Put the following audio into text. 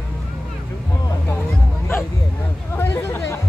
Faltó una, no viene hoy día, hermano.